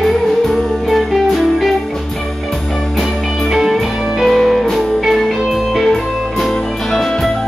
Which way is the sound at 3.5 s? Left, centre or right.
Centre.